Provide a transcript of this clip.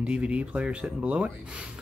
DVD player sitting below it.